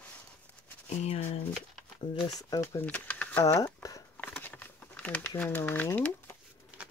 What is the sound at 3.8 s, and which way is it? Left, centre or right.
Speech, left.